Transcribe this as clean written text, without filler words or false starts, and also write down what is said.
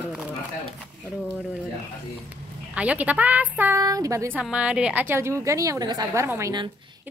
Aduh, aduh, aduh, aduh. Ayo kita pasang, dibantuin sama Dede Acel juga nih yang udah gak sabar mau mainan.